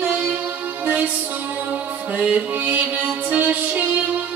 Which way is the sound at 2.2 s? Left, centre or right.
Right.